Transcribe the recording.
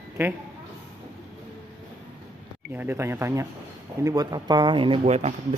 Oke. Ya, dia tanya-tanya. Ini buat apa? Ini buat angkat besi.